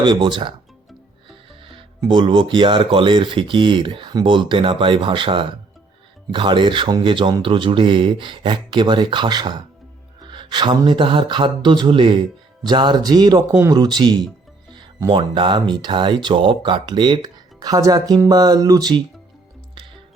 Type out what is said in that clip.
বোঝা। বলবো কি আর কলের ফিকির, বলতে না পাই ভাষা। ঘাড়ের সঙ্গে যন্ত্র জুড়ে এক্কেবারে খাসা। সামনে তাহার খাদ্য ঝোলে, যার যে রকম রুচি, মন্ডা, মিঠাই, চপ, কাটলেট, খাজা কিংবা লুচি।